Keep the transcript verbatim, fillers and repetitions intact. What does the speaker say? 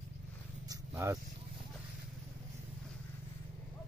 बस।